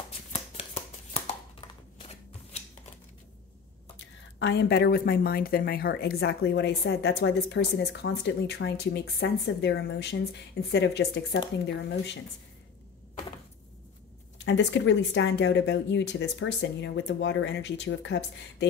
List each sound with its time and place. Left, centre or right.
1.1 s a sound: left
4.4 s speech: left
14.4 s speech: left